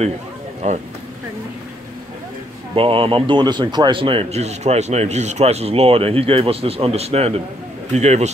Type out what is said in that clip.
All right. But I'm doing this in Christ's name, Jesus Christ's name. Jesus Christ is Lord, and he gave us this understanding. He gave us